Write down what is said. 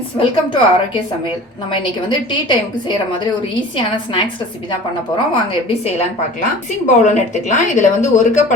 Welcome to ஆரோக்கிய சமையல். நம்ம இன்னைக்கு வந்து டீ டைமுக்கு செய்கிற மாதிரி ஒரு ஈஸியான ஸ்நாக்ஸ் ரெசிபி தான் பண்ண போகிறோம். வாங்க எப்படி செய்யலாம்னு பார்க்கலாம். மிக்சிங் பவுல்னு எடுத்துக்கலாம். இதில் வந்து 1 கப்.